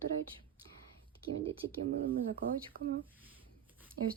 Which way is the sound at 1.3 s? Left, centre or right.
Right.